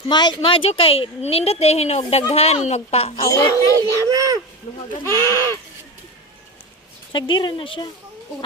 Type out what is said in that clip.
Madyo kay nindot dahil hinog daghan magpaawot. Sagdira na siya.